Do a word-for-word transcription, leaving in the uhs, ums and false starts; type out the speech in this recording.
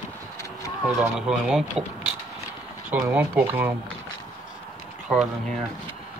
Hold on, there's only one po- there's only one Pokemon card in here.